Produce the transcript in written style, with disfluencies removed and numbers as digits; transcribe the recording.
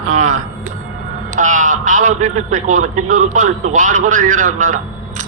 కాలువ తీపిస్తే 2 రూపాయలు ఇస్తూ వాడు కూడా ఏడే ఉన్నాడు.